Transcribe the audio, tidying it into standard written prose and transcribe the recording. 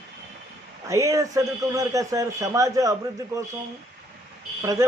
IAS చదువుకున్నారు కదా sir, సమాజ అభివృద్ధి కోసం ప్రజల.